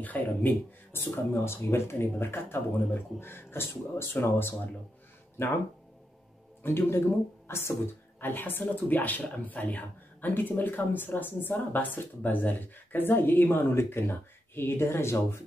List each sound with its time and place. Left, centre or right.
0.0 s speech: left
0.9 s speech: left
6.6 s speech: left